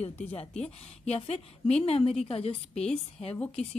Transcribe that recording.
होती जाती है, या फिर मेन मेमोरी का जो स्पेस है वो किसी।